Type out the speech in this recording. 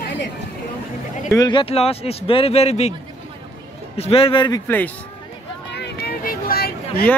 You will get lost. It's very, very big. It's very, very big place. Very, very big line.